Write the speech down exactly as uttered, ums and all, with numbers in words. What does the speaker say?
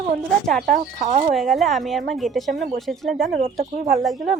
বন্ধুরা, চাটা খাওয়া হয়ে গেলে আমি আর মা গেটের সামনে বসেছিলাম। জানো, রোদটা খুবই ভালো লাগছিলো।